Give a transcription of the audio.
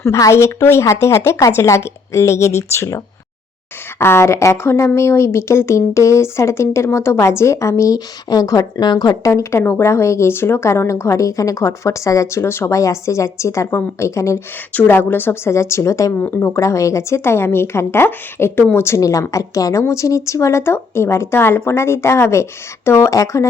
ভাই একটু ওই হাতে হাতে কাজে লেগে দিচ্ছিল। আর এখন আমি ওই বিকেল 3টে 3:30-এর মতো বাজে, আমি ঘরটা অনেকটা নোংরা হয়ে গিয়েছিলো, কারণ ঘরে এখানে ঘটফট সাজাচ্ছিলো, সবাই আসছে যাচ্ছে, তারপর এখানের চূড়াগুলো সব সাজাচ্ছিলো, তাই নোংরা হয়ে গেছে। তাই আমি এখানটা একটু মুছে নিলাম। আর কেন মুছে নিচ্ছি বলো তো? এবারে তো আলপনা দিতে হবে। তো এখন।